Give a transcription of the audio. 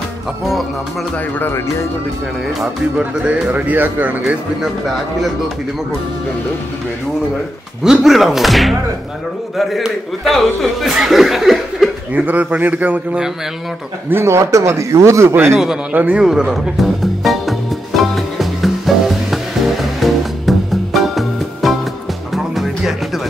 അപ്പോ നമ്മളിതാ ഇവിടെ റെഡി ആയിക്കൊണ്ടിരിക്കുകയാണ്. Happy birthday റെഡിയാക്കുകയാണ് guys. പിന്നെ ബാക്കിൽ എന്തോ ഫിലിമൊക്കെ ഒട്ടിച്ചിട്ടുണ്ട്. ഇത് ബലൂണുകൾ. നീ എന്താ പണിയെടുക്കാൻ നിൽക്കണ? നീ നോട്ടം മതി, ഊത് പോയി. നീ ഊതണം. നമ്മളൊന്ന് റെഡിയാക്കിയിട്ട്.